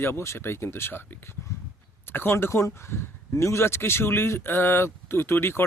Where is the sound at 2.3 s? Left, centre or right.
Left.